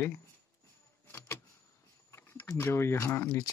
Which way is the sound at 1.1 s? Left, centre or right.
Left.